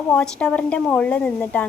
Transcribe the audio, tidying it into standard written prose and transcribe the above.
Watch ടവറിന്റെ മുകളിൽ നിന്നിട്ടാണ്.